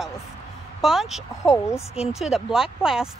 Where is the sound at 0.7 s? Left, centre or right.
Centre.